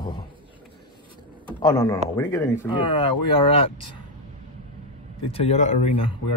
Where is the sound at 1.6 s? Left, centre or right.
Centre.